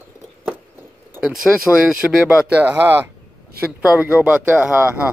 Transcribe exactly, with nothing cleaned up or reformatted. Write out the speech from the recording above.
Essentially, it should be about that high. Should probably go about that high, huh?